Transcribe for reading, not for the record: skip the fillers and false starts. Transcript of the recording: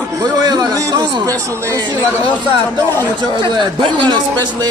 Boy, your head like a thumb. Special ed. Your shit like an upside thumb with your ugly ass. You got a special ed.